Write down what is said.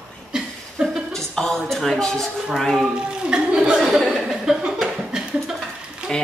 Just all the time she's crying.